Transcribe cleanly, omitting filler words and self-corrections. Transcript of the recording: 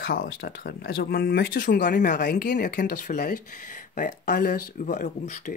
Chaos da drin. Also man möchte schon gar nicht mehr reingehen, ihr kennt das vielleicht, weil alles überall rumsteht.